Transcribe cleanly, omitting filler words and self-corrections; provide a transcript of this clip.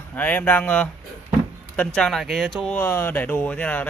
Đấy, em đang tân trang lại cái chỗ để đồ thế là.